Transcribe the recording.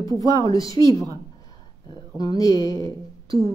Pouvoir le suivre. On est tout.